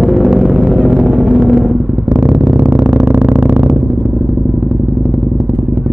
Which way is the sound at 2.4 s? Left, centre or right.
Right.